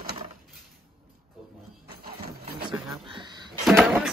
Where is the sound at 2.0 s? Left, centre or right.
Right.